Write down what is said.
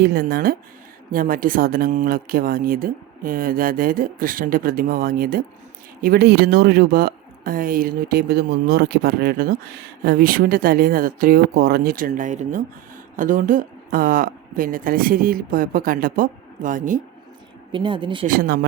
നിന്നാണ് ഞാൻ മറ്റ് സാധനങ്ങളൊക്കെ വാങ്ങിയത്. അതായത് കൃഷ്ണന്റെ പ്രതിമ വാങ്ങിയത്. ഇവിടെ 200 രൂപ, 250, 300ഒക്കെ പറഞ്ഞിരുന്നു. വിഷുവിന്റെ തലേന്ന് അത് എത്രയോ കുറഞ്ഞിട്ടുണ്ടായിരുന്നു. അതുകൊണ്ട് പിന്നെ തലശ്ശേരിയിൽ പോയപ്പോൾ കണ്ടപ്പോൾ വാങ്ങി. പിന്നെ അതിന് ശേഷം നമ്മൾ.